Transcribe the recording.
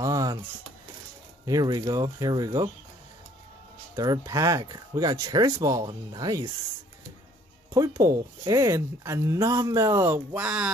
Here we go. Here we go. Third pack. We got Cherish Ball. Nice. Poipole and a Nomel. Wow.